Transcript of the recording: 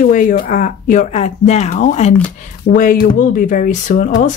Where you're at now and where you will be very soon. Also.